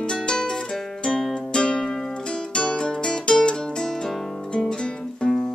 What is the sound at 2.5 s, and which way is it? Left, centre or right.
Music, left.